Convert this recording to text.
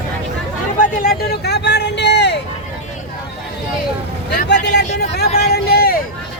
తిరుపతి లడ్డును కాపాడండి, తిరుపతి లడ్డును కాపాడండి.